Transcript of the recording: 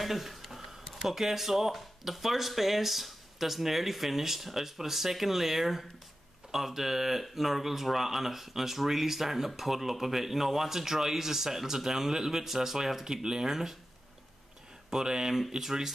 Okay, so the first base that's nearly finished, I just put a second layer of the Nurgle's Rot on it, and it's really starting to puddle up a bit. You know, once it dries, it settles it down a little bit, so that's why you have to keep layering it. But it's really